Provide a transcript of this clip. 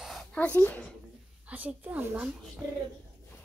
Así. Así que andamos.